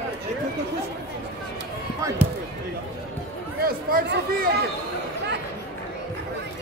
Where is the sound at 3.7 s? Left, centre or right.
Right.